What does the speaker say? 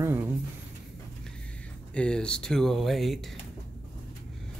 Room is 208.